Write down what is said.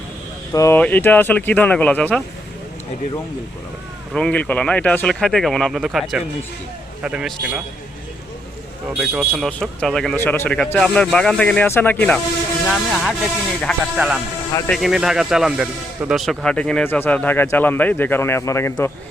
তো এটা আসলে কি ধরনের কলা চাচা? এটি রঙ্গিল কলা। রঙ্গিল কলা না? এটা আসলে খাইতে কেমন? আপনি তো খাচ্ছেন। মিষ্টি। খাইতে মিষ্টি না? তো দেখতে পাচ্ছেন দর্শক, চাচা কিন্তু সরাসরি খাচ্ছে। আপনার বাগান থেকে নিয়ে আসে না কিনা? না, আমি হাটে কিনে ঢাকার চালান দিই। হাটে কিনে ঢাকা চালান দেন। তো দর্শক, হাটে কিনে চাচা ঢাকায় চালান দেয়, যে কারণে আপনারা কিন্তু